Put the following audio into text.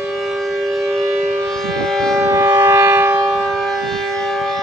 (no speech)